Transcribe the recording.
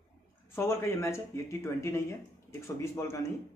100 ball का ये match है, ये T20 नहीं है, 120 बॉल का नहीं।